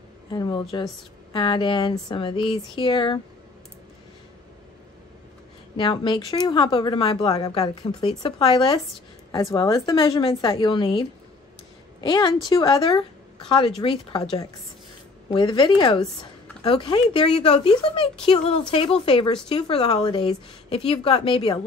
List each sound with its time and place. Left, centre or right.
0.3 s speech: centre
5.8 s speech: centre
15.2 s a woman's voice: centre